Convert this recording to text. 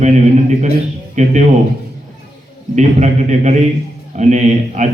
વિનંતી કરીશ કે તેઓ દીપ પ્રાગટ્ય કરી અને આજ.